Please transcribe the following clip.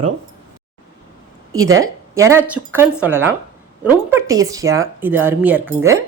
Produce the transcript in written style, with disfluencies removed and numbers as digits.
இதை எறா சுக்கான்னு சொல்லலாம். ரொம்ப டேஸ்டியாக இது அருமையாக இருக்குங்க.